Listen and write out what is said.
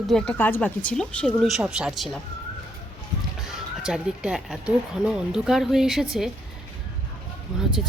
দু একটা কাজ বাকি ছিল, সেগুলোই সব সারছিলাম। আর চারিদিকটা এত ঘন অন্ধকার হয়ে এসেছে, মনে হচ্ছে।